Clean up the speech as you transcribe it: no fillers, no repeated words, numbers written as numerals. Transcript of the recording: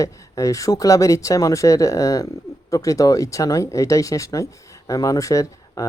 সুখ লাভের ইচ্ছায় মানুষের প্রকৃত ইচ্ছা নয়, এটাই শেষ নয়। মানুষের।